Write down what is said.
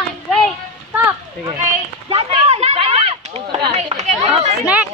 Wait, stop. Sige. Okay. Jandoy! Jandoy! Okay, sige. Next.